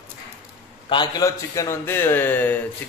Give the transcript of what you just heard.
1/4 kilo chicken வந்து.